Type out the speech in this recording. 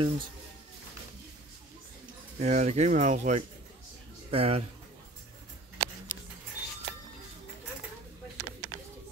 Yeah, the game aisle's like bad.